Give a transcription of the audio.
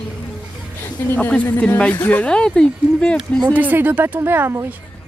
Après, il se foutait de ma gueule. Ah, t'as eu qu'une V à Bon, t'essayes de pas tomber, hein, Amaury.